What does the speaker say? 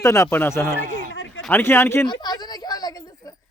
ना आपण असं. हां, आणखीन आणखीन. अजून एक घ्यावं लागेल दुसरं.